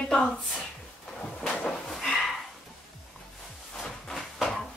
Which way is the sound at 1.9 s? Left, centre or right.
Centre.